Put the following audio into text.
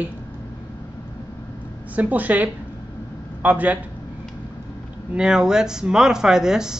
Simple shape object. Now let's modify this.